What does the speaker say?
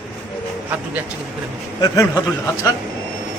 হাত ঢুকে যাচ্ছে কিন্তু। হাত ছাড়।